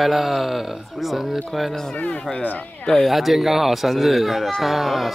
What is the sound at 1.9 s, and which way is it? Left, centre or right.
Speech, left.